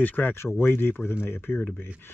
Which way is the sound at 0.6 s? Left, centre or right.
Left.